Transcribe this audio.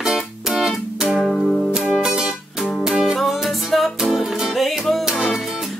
No, let's not put a label on it.